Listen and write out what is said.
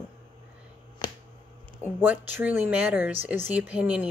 What truly matters is the opinion